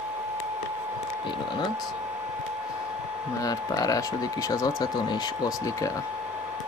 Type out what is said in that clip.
Pillanat. Már párásodik is az aceton, és oszlik el.